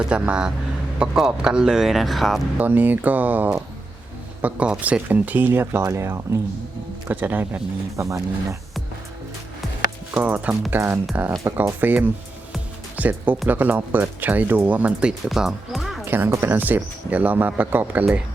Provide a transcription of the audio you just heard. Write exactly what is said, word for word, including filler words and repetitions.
จะมาประกอบกันเลยนะครับ ตอนนี้ก็ ประกอบเสร็จเป็นที่เรียบร้อยแล้ว นี่ ก็จะได้แบบนี้ประมาณนี้นะ ก็ทำการอ่าประกอบเฟรม เสร็จปุ๊บแล้วก็ลองเปิดใช้ดูว่ามันติดหรือเปล่า แค่นั้นก็เป็นอันเสร็จ เดี๋ยวเรามาประกอบกันเลย